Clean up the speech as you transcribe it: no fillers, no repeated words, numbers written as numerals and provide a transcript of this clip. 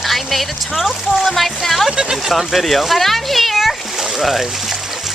I made a total fool of myself. It's on video. But I'm here. All right.